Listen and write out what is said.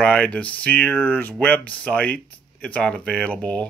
Tried the Sears website. It's unavailable.